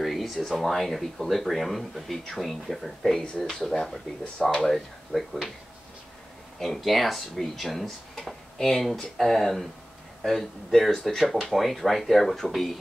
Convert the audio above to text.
Is a line of equilibrium between different phases, so that would be the solid, liquid, and gas regions. And there's the triple point right there, which will be